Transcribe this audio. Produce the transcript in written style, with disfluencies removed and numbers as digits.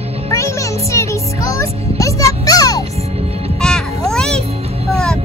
Bremen City Schools is the best! At least for